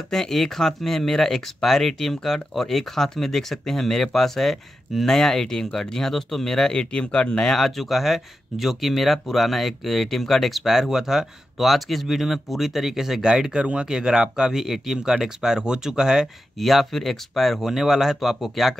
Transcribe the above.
सकते हैं एक हाथ में है मेरा expire ATM card और एक हाथ में देख सकते हैं मेरे पास है नया एटीएम कार्ड। जी हाँ दोस्तों, मेरा एटीएम कार्ड नया आ चुका है, जो कि मेरा पुराना एक ATM card expire हुआ था। तो आज की इस वीडियो में पूरी तरीके से गाइड करूंगा कि अगर आपका भी ATM card expire हो चुका है या फिर एक्सपायर होने वाला है तो आपको क्या।